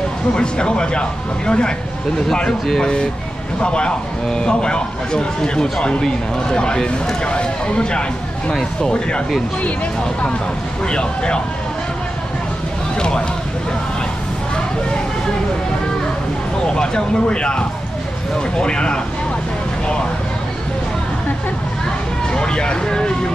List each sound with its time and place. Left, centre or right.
0.3 s speech: left
10.9 s speech: left
16.6 s speech: left
22.3 s speech: left